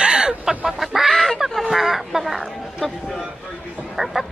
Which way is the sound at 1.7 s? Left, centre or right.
Centre.